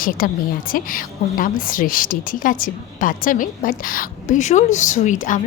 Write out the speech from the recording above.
একটা মেয়ে আছে, ওর নাম সৃষ্টি, ঠিক আছে, বাচ্চা মেয়ে, বাট ভীষণ সুইট। আমরা।